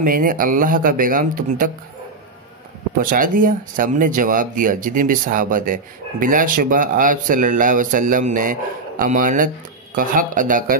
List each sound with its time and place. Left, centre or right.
0.0 s speech: right
3.0 s speech: right